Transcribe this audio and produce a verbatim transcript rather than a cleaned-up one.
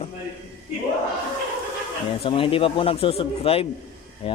Ayan, sa mga hindi pa po nagsusubscribe, ayan.